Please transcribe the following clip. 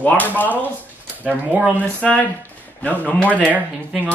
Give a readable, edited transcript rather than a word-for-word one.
Water bottles. There are more on this side. No, no more there. Anything